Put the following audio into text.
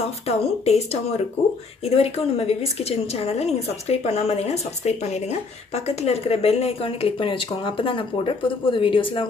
சாஃப்டாகவும் டேஸ்ட்டாகவும் இருக்கும். இது வரைக்கும் நம்ம விவிஸ் கிச்சன் சேனலை நீங்கள் சப்ஸ்கிரைப் பண்ணாமல் இருந்தீங்கன்னா சப்ஸ்கிரைப் பண்ணிவிடுங்க. பக்கத்தில் இருக்கிற பெல் ஐக்கானை கிளிக் பண்ணி வச்சுக்கோங்க. அப்போ தான் நான் போடுற புது புது வீடியோஸ்லாம்.